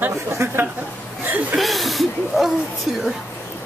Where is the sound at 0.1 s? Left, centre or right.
Right.